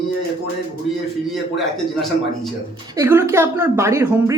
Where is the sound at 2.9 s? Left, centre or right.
Centre.